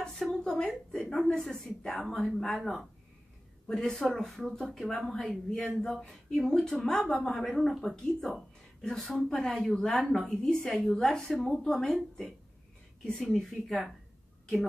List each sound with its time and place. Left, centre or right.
0.2 s a sound: centre
0.7 s a woman's voice: centre
7.2 s a woman's voice: centre